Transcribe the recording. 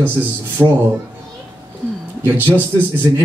Justice is a fraud. Your justice is an